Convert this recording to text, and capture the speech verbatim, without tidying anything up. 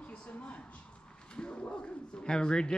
Thank you so much. You're welcome so much. Have a great day.